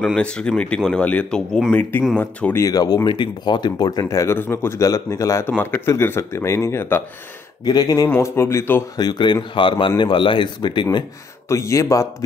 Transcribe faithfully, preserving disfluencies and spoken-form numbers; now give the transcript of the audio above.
Minister की meeting होने वाली है, तो वो मीटिंग मत छोड़िएगा, वो मीटिंग बहुत इंपॉर्टेंट है। अगर उसमें कुछ गलत निकल आया तो मार्केट फिर गिर सकती है, मैं ये नहीं कहता गिरेगी नहीं, मोस्ट प्रोबेबली तो यूक्रेन हार मानने वाला है इस मीटिंग में, तो ये बात।